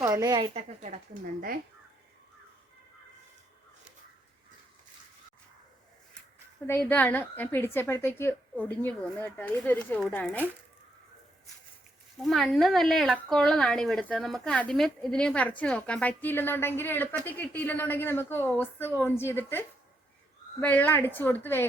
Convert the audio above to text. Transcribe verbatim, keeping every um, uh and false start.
കൊലയായിട്ടൊക്കെ കിടക്കുന്നുണ്ട്. ഇതാണ് ഞാൻ പിടിച്ചപ്പോഴത്തേക്ക് ഒടിഞ്ഞു പോകുന്നു കേട്ടോ. ഇതൊരു ചൂടാണേ. അപ്പൊ മണ്ണ് നല്ല ഇളക്കമുള്ളതാണ് ഇവിടുത്തെ. നമുക്ക് ആദ്യമേ ഇതിനെ പറിച്ചു നോക്കാം. പറ്റിയില്ലെന്നുണ്ടെങ്കിൽ, എളുപ്പത്തിൽ കിട്ടിയില്ലെന്നുണ്ടെങ്കിൽ നമുക്ക് ഓസ് ഓൺ ചെയ്തിട്ട് വെള്ളം അടിച്ചു കൊടുത്ത്.